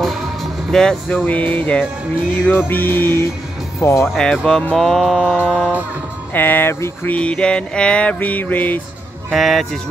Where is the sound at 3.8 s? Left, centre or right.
Left.